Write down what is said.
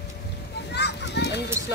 I'm just